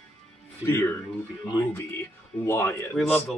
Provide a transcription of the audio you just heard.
Fear Movie Lions. We love the